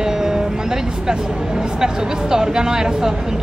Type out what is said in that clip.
Mandare disperso quest'organo era stato appunto